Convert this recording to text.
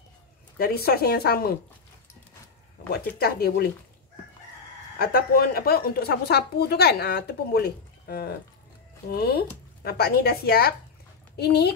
Dari sos yang sama. Buat cecah dia boleh. Ataupun apa untuk sapu-sapu tu kan, tu pun boleh. Ni, nampak ni dah siap. Ini.